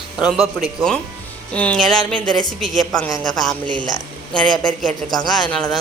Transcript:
ரொம்ப பிடிக்கும். எல்லாருமே இந்த ரெசிபி கேட்பாங்க. எங்கள் ஃபேமிலியில் நிறையா பேர் கேட்டிருக்காங்க. அதனால தான்.